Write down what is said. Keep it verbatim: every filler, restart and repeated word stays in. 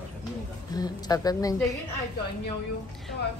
จอดแป๊บนึง เดี๋ยวยินไอจอยเงียวอยู่แต่ว่า